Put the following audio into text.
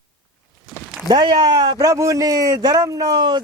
દયા પ્રભુની ધર્મનો.